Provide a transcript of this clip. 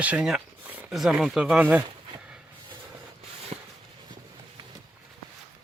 Zawieszenia zamontowane.